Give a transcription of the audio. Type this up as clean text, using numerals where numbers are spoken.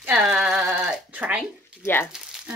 Trying? Yeah.